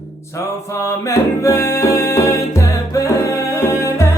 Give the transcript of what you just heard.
Safa Merve.